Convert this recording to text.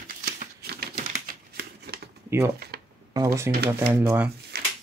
Io, no, questo è mio fratello, eh.